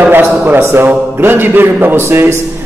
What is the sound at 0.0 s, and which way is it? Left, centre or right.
A man's voice, right.